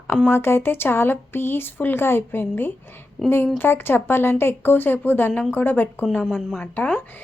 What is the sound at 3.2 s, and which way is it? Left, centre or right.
Speech, centre.